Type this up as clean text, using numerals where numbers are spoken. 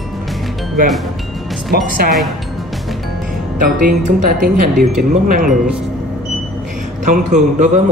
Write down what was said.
và bauxite. Đầu tiên chúng ta tiến hành điều chỉnh mức năng lượng. Thông thường đối với một